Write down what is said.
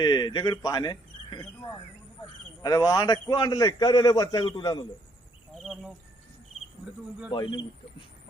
ഇതൊക്കെ ഒരു പനെ. അല്ല, വാണ്ടക്ക് വേണ്ടല്ലോ, ഇക്കാരല്ലേ പച്ച കിട്ടൂലെന്നുള്ളത്. അപ്പൊ അതിനും കുറ്റം.